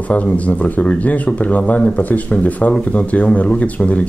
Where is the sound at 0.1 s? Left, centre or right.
Left.